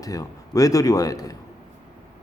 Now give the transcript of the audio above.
돼요. Whether이 와야 돼요.